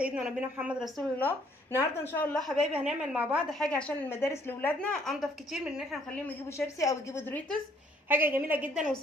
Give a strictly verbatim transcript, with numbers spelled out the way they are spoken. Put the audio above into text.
سيدنا نبينا محمد رسول الله. النهارده ان شاء الله حبايبي هنعمل مع بعض حاجة عشان المدارس لاولادنا انضف كتير من ان إحنا نخليهم يجيبوا شيبسي أو يجيبوا دوريتوس. حاجة جميلة جدا.